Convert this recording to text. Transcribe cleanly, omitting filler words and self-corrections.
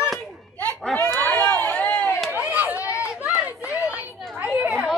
Right here.